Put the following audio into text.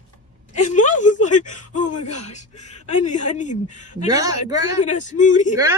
And Mom was like, oh my gosh, I need my coconut smoothie. Girl.